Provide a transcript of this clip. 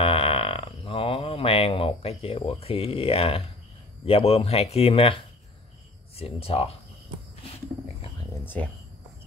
Nó mang một cái chế vũ khí da bơm hai kim ha, xịn sò. Để các bạn nhìn xem.